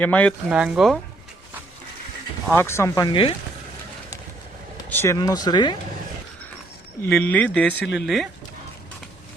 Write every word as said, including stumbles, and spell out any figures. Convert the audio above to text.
Himayat mango, ఆకు సంపంగి, చెన్నుసిరి, lily, దేశీ lily.